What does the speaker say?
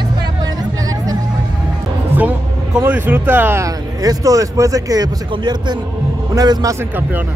Para poder desplegar este fútbol. ¿Cómo disfruta esto después de que, pues, se convierten una vez más en campeonas?